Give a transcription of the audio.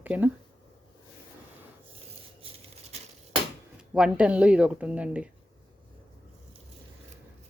ఓకేనా? 110లో ఇది ఒకటి ఉందండి.